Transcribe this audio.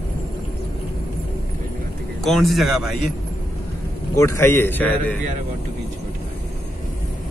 कौन सी जगह भाई ये? कोटखाई है शायद।